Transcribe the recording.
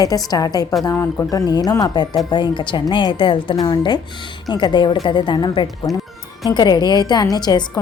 అయితే స్టార్ట్ అయిపోదాం అనుకుంటూ నేను మా పెద్ద అబ్బాయి ఇంకా చెన్నై అయితే వెళ్తున్నామండి. ఇంకా దేవుడికి అదే దండం పెట్టుకుని ఇంకా రెడీ అయితే అన్నీ.